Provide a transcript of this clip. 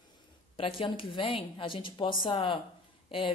Para que ano que vem a gente possa